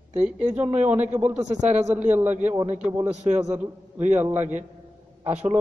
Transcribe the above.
তো এই জন্যই অনেকে বলতেছে 4000 রিয়াল লাগে, অনেকে বলে 6000 রিয়াল লাগে। আসলে।